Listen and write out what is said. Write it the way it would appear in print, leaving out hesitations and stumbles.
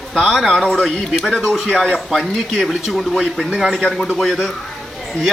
താനാണോടോ ഈ വിവരദോഷിയായ പഞ്ഞിക്കയെ വിളിച്ചു കൊണ്ടുപോയി പെണ്ണ് കാണിക്കാൻ കൊണ്ടുപോയത്?